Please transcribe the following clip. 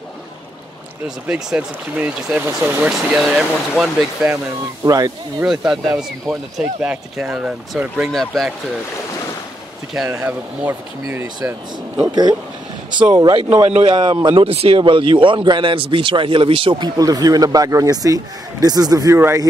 There's a big sense of community, just everyone sort of works together, everyone's one big family, and we really thought that was important to take back to Canada and sort of bring that back to Canada, have more of a community sense. Okay. So right now I know I notice here, well, you on Grand Anse Beach right here. Let me show people the view in the background. You see, this is the view right here.